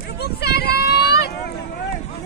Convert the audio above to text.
Rubung Saran.